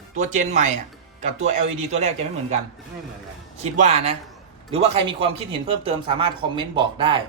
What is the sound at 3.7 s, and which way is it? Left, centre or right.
A man's voice, right.